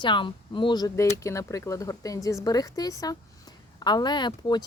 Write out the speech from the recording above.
Можуть деякі, наприклад, гортензії зберегтися, але потім.